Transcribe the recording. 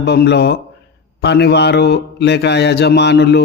సందర్భంలో పనివారు లేక యజమానులు.